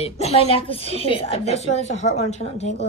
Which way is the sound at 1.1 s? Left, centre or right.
Centre.